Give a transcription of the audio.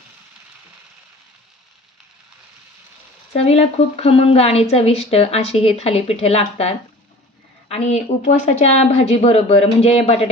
चवीला खूप खमंग आणि चविष्ट अशी हे थालीपीठं लागतात. आणि उपवासाच्या भाजीबरोबर म्हणजे बटाटे.